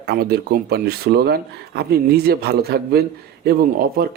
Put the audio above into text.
আমাদের কোম্পানির স্লোগান, আপনি নিজে ভালো থাকবেন এবং অপরকে।